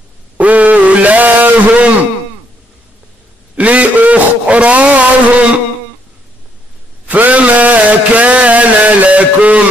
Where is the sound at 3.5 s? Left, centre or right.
Right.